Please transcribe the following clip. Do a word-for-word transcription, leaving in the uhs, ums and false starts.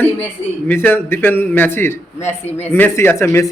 Messi. মিসেন Dipen মেসির। Messi, Messi. Messi, আচ্ছা, Messi.